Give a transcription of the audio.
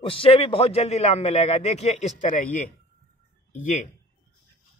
उससे भी बहुत जल्दी लाभ मिलेगा। देखिए इस तरह ये।